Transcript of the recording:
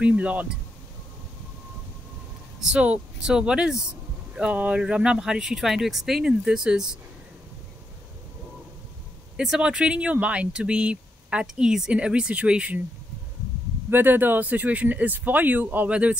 Lord. So what is Ramana Maharshi trying to explain in this is, it's about training your mind to be at ease in every situation, whether the situation is for you or whether it's